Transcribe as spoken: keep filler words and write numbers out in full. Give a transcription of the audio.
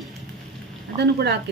ಅದನ್ನು ಕೂಡ ಹಾಕಿ.